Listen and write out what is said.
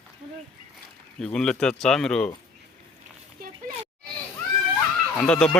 ఈ గుండ్లు ఎత్తేచ్చా మీరు? అంతా దొబ్బ.